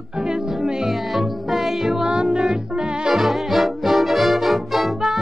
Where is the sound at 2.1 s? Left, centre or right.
Right.